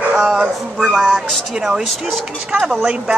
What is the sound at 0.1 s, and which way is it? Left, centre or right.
Speech, centre.